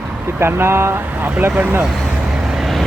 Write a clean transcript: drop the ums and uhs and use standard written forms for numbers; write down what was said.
की त्यांना आपल्याकडनं.